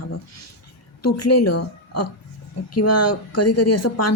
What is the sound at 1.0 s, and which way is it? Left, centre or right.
A woman's voice, left.